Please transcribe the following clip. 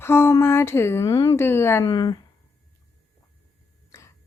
พอมาถึงเดือน